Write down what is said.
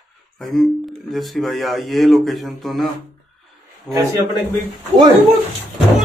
भाई जस्सी भाई ये लोकेशन तो ना वो ऐसी अपने भी। ओए।